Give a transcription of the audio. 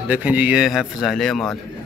देखें जी, ये है फ़ज़ाइल अमाल।